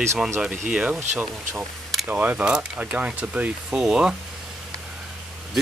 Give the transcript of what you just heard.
These ones over here, which I'll go over, are going to be for